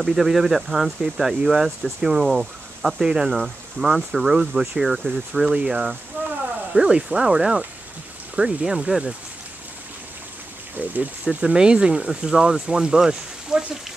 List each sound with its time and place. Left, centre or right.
0.0 s speech: centre
4.8 s speech: centre
5.5 s speech: centre
10.8 s speech: right
11.2 s speech: centre